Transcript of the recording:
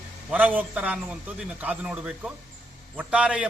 ಹೊರಗೆ ಹೋಗ್ತಾರ ಅನ್ನುವಂಥದ್ದು ಇನ್ನು ಕಾದು ನೋಡಬೇಕು. ಒಟ್ಟಾರೆಯ.